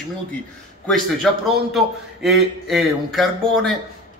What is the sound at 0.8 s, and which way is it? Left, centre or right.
A man's voice, centre.